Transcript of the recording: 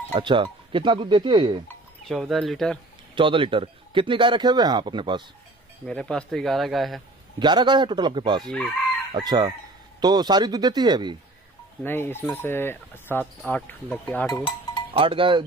अच्छा, कितना दूध देती है ये? 14 लीटर। 14 लीटर। कितनी गाय रखे हुए हैं आप अपने पास? मेरे पास तो 11 गाय है। 11 गाय है टोटल आपके पास? जी। अच्छा, तो सारी दूध देती है अभी? नहीं, इसमें से 7-8 लगती है, 8 वो। 8 गाय।